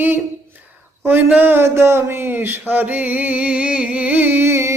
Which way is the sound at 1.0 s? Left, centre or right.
Right.